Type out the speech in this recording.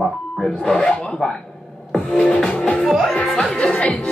At the start. What? Right. What? Why you just change?